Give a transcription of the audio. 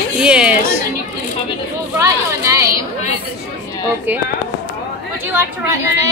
Yes. And you can have it. We'll write your name. Okay. Would you like to write your name?